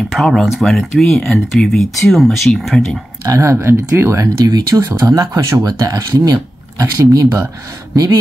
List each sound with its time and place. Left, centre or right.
0.1 s speech: centre
3.3 s speech: right
3.5 s speech: right
4.5 s speech: right
4.9 s speech: right